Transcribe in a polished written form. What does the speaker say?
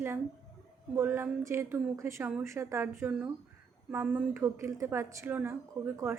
বললাম যেহেতু মুখে সমস্যা তার জন্য মাম্মাম ঢোক গিলতে পারছিল না, খুবই কষ্ট।